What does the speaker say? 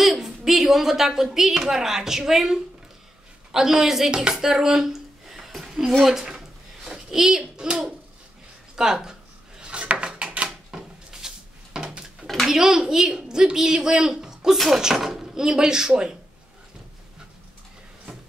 Мы берем вот так вот, переворачиваем одну из этих сторон. Вот. И, ну, как? Берем и выпиливаем кусочек небольшой.